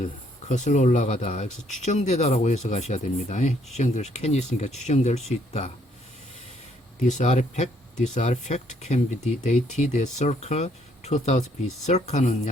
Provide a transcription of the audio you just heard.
거슬러 올라가다. 그래서 추정되다라고 해석하셔야 됩니다. 추정될 수, can이 있으니까 추정될 수 있다. This artifact can be dated as circa 2000 BC. Circa는